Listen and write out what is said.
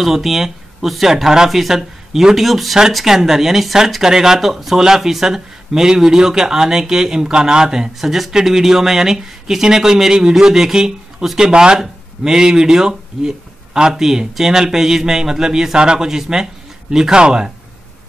होती हैं उससे 18%, यूट्यूब सर्च के अंदर यानी सर्च करेगा तो 16% मेरी वीडियो के आने के इम्कानात हैं। सजेस्टेड वीडियो में यानी किसी ने कोई मेरी वीडियो देखी उसके बाद मेरी वीडियो ये आती है चैनल पेजेस में, मतलब ये सारा कुछ इसमें लिखा हुआ है।